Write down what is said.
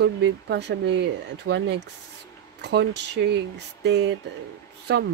Could be possibly to a next country, state, some.